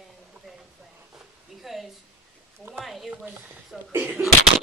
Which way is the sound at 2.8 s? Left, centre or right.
Centre.